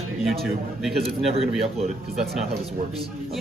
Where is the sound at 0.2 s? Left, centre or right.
Centre.